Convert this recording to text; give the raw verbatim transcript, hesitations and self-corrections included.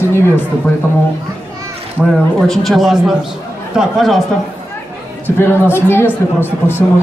Невесты, поэтому мы очень часто Классно. Видимся. Так, пожалуйста. Теперь у нас невесты просто по всему.